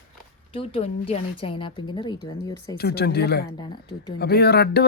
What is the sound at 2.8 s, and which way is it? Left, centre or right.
Speech, left.